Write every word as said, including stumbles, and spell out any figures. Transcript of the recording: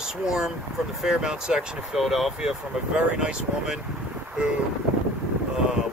Swarm from the Fairmount section of Philadelphia from a very nice woman who uh,